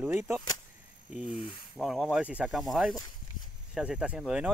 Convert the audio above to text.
Saludito. Y bueno, vamos a ver si sacamos algo. Ya se está haciendo de noche.